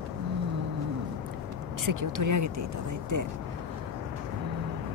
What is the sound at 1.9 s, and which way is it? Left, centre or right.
Speech, right.